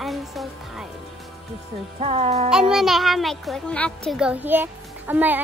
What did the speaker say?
I'm so tired. You're so tired. And when I have my quick nap to go here, on my